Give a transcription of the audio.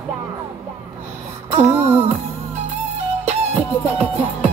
Oh.